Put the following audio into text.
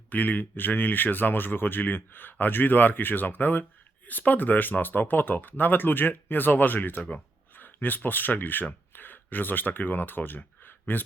Pili, żenili się, za mąż wychodzili, a drzwi do arki się zamknęły i spadł deszcz, nastał potop. Nawet ludzie nie zauważyli tego. Nie spostrzegli się, że coś takiego nadchodzi. Więc